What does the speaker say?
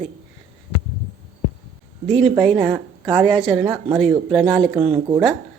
దీనిపైన కార్యాచరణ మరియు ప్రణాళికలను కూడా.